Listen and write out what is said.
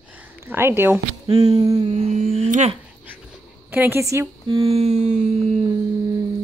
I do. Can I kiss you?